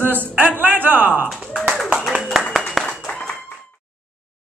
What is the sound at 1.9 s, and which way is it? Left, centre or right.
Clapping, centre.